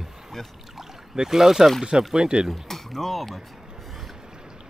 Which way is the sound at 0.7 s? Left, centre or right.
Centre.